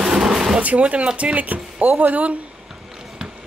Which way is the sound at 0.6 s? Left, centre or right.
Right.